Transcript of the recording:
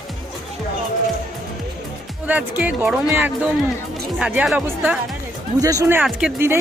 আজকে গরমে একদম নাজেহাল অবস্থা, বুঝে শুনে আজকের দিনে।